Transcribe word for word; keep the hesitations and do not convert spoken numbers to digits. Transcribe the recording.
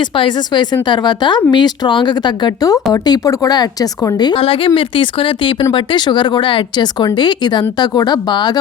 Spices వేసిన తర్వాత మీ strong కి తగ్గట్టు టీ పొడి కూడా యాడ్ చేసుకోండి. అలాగే మీరు తీసుకునే తీపిని బట్టి షుగర్ కూడా యాడ్ చేసుకోండి. ఇదంతా కూడా బాగా.